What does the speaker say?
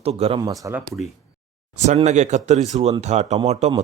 ಮತ್ತು ಗರಂ ಮಸಾಲ ಪುಡಿ, ಸಣ್ಣಗೆ ಕತ್ತರಿಸಿರುವಂತಹ ಟೊಮಾಟೊ.